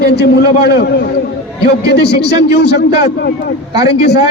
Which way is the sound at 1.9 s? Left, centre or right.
Left.